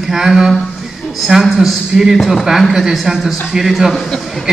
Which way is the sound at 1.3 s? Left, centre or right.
Right.